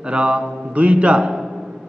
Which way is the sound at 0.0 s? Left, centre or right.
Right.